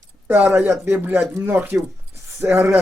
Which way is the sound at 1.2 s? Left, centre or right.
Right.